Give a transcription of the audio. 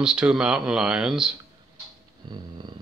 Two mountain lions.